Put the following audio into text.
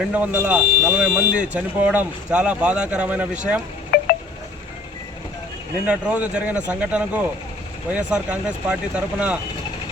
240 మంది చనిపోవడం చాలా బాధాకరమైన విషయం. నిన్నటి రోజు జరిగిన సంఘటనకు వైఎస్ఆర్ కాంగ్రెస్ పార్టీ తరఫున.